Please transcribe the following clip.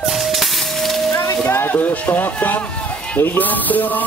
Och där går starten. Det är jämnt redan.